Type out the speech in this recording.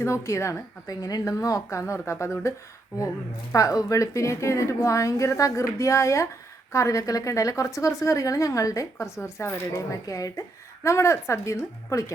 നോക്കിയതാണ്. അപ്പോൾ എങ്ങനെയുണ്ടെന്ന് നോക്കാമെന്ന് ഓർത്തു. അപ്പോൾ അതുകൊണ്ട് വെളുപ്പിനെയൊക്കെ എഴുന്നേറ്റ് ഭയങ്കര തകൃതിയായ കറി വെക്കലൊക്കെ ഉണ്ടായില്ല. കുറച്ച് കുറച്ച് കറികൾ ഞങ്ങളുടെ, കുറച്ച് കുറച്ച് അവരുടെയും ഒക്കെ ആയിട്ട് നമ്മുടെ സദ്യ ഒന്ന് പൊളിക്കാം.